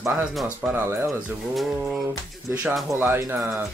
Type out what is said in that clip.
Barras não, as paralelas, eu vou deixar rolar aí na